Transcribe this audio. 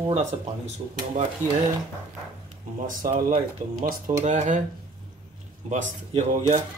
थोड़ा सा पानी सूखना बाकी है। मसाला ये तो मस्त हो रहा है, बस ये हो गया।